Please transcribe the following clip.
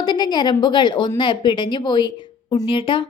അതിന്റെ ഞരമ്പുകൾ ഒന്ന് പിടഞ്ഞുപോയി. ഉണ്ണിയേട്ടാ.